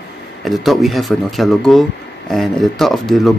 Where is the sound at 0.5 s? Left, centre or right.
Centre.